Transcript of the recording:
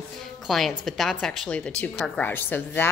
clients, but that's actually the two-car garage. So